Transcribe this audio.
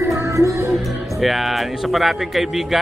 Yan, isa pa nating kaibigan.